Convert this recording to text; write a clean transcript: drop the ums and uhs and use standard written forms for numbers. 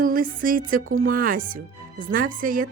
Лисиця кумасю, знався я.